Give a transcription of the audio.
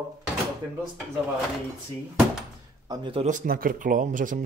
Celkem dost zavádějící a mě to dost nakrklo, protože jsem